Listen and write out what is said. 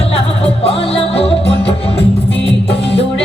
পালাবো পালাবো।